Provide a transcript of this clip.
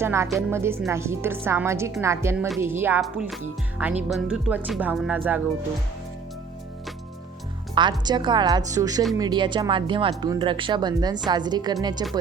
नात्यांमध्येच नाही तर सामाजिक नात्यांमध्येही आपुलकी आणि बंधुत्वाची भावना जागवतो. आजच्या काळात सोशल मीडियाच्या माध्यमातून रक्षाबंधन साजरे करण्याच्या.